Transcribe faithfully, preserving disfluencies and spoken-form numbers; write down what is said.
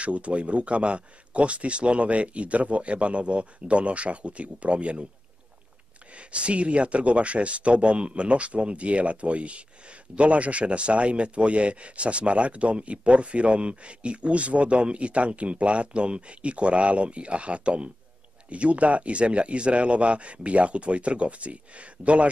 U tvojim rukama, kosti slonove i drvo ebanovo donošahu ti u promjenu. Sirija trgovaše s tobom mnoštvom dijela tvojih, dolažaše na sajme tvoje sa smaragdom i porfirom i uzvodom i tankim platnom i koralom i ahatom. Juda i zemlja Izraelova bijahu tvoji trgovci. Dolažaše